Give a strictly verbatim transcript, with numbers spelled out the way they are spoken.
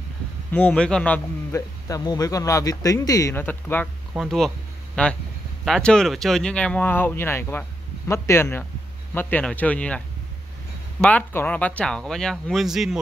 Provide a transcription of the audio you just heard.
Mua mấy con loa vệ, mua mấy con loa vi tính thì nói thật các bác không ăn thua. Đây, đã chơi là phải chơi những em hoa hậu như này các bạn. Mất tiền nữa, mất tiền là phải chơi như này. Bát của nó là bát chảo các bác nhá, nguyên zin.